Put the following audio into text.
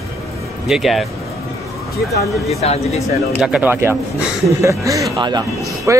ये क्या है? गीतांजलि सैलून। जा कटवा के आ। आ जा।